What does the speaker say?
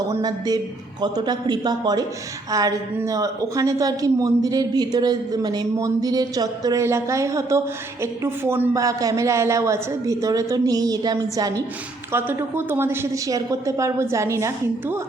জগন্নাথ দেব কতটা কৃপা করে। আর ওখানে তো আর কি মন্দিরের ভিতরে, মানে মন্দিরের চত্বর এলাকায় হয়তো একটু ফোন বা ক্যামেরা অ্যালাউ আছে, ভেতরে তো নেই, এটা আমি জানি। কতটুকু তোমাদের সাথে শেয়ার করতে পারবো জানি না, কিন্তু।